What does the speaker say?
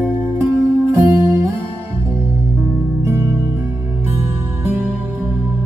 (no speech)